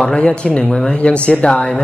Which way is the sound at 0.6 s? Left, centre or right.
Centre.